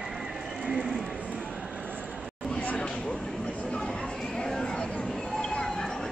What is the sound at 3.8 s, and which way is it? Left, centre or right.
Chatter, centre.